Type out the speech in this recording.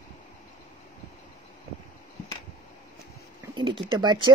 Jadi kita baca.